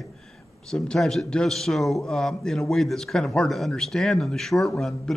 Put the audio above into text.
Sometimes it does so in a way that's kind of hard to understand in the short run, but